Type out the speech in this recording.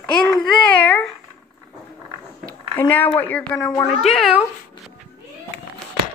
In there. And now what you're going to want to do